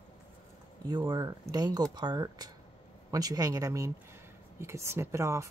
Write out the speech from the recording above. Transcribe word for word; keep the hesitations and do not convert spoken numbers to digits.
your dangle part. Once you hang it, I mean, you could snip it off.